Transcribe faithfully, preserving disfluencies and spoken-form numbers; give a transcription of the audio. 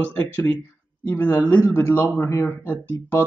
Actually even a little bit longer here at the bottom.